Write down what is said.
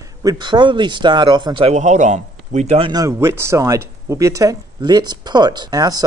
We'd probably start off and say, well, hold on. We don't know which side will be attacked. Let's put our